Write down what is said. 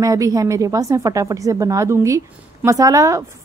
भी है मेरे पास, मैं फटाफट इसे बना दूंगी। मसाला।